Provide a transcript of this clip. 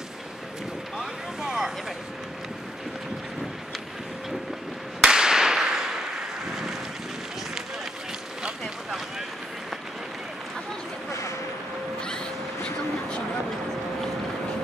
On your mark. Get ready. Okay, we're going.